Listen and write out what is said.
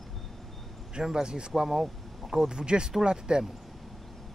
Żebym was nie skłamał, około 20 lat temu.